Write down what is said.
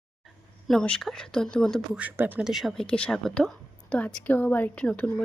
নমস্কার, তন্তুমন্ত বুকশপে আপনাদের সবাইকে স্বাগত। তো আজকেও আবার একটি নতুন বই।